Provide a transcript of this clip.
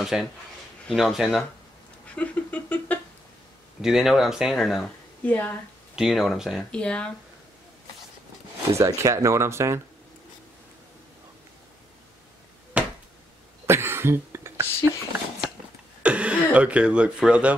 I'm saying? You know what I'm saying though? Do they know what I'm saying or no? Yeah. Do you know what I'm saying? Yeah. Does that cat know what I'm saying? She. Okay, look, for real though.